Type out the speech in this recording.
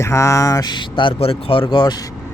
হাঁস, তারপরে খরগোশ।